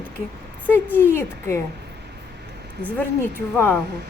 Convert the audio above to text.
Це дітки. Зверніть увагу.